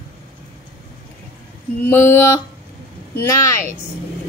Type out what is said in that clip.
Mưa. Night.